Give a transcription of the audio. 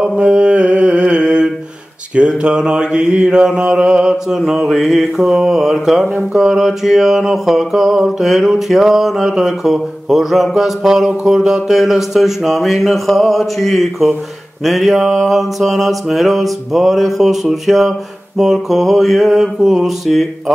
Ամեն։ Զկենդանագիր անարատ ծնողի քո, արկանեմ առաջի անոխակալ տէրութեանդ քո, յորժամ գաս փառօք յորդատել զթշնամին խաչի քո, ներեա յանցանաց մերոց բարեխօսութեամբ Մօր քո եւ Կուսի։